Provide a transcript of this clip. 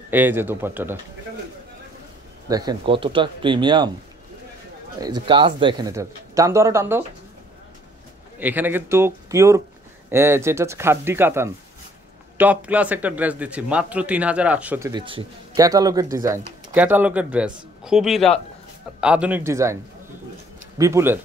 এই যে দোপাট্টাটা দেখেন কতটা প্রিমিয়াম, এই যে কাজ দেখেন, এটা টান দাও, আরো টান দাও। এখানে কিন্তু পিওর যেটা হচ্ছে খাদ্দি কাতান, টপ ক্লাস একটা ড্রেস দিচ্ছি মাত্র 3800-তে দিচ্ছি। ক্যাটালগের ডিজাইন, ক্যাটালগের ড্রেস, খুবই আধুনিক ডিজাইন বিপুলের।